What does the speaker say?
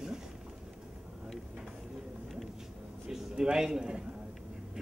It's divine.